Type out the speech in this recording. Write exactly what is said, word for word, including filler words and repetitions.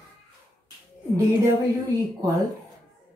D W equal.